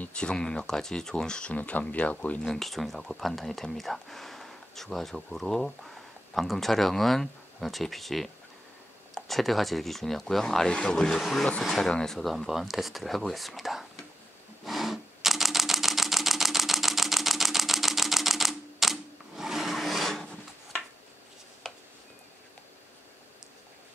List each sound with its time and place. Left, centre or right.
0.1 s speech: centre
1.6 s speech: left
2.4 s speech: centre
9.3 s speech: centre
11.1 s speech: centre
12.4 s speech: centre
14.6 s camera: centre
21.6 s a sound: centre